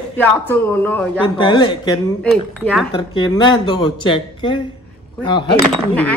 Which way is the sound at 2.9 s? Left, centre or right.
Centre.